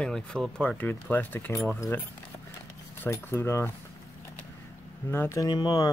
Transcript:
Thing like fell apart, dude. The plastic came off of it. It's like glued on. Not anymore.